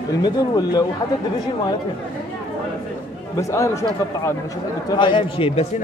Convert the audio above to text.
ال middle وحتى ال division مالتهم، بس أنا شوي مقطعات شوف الدكتور. هاي اهم شيء بس.